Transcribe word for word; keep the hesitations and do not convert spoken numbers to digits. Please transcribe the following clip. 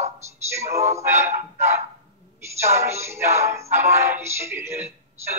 진심으로 서약합니다. 이천이십 년 삼월 이십일일.